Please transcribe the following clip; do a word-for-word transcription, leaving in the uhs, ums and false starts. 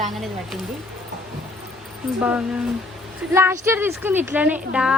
రాగానే పట్టింది. బాగా లాస్ట్ ఇయర్ తీసుకుంది ఇట్లానే.